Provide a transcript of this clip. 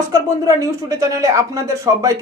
নমস্কার বন্ধুরা, news today চ্যানেলে আপনাদের সবাইকে।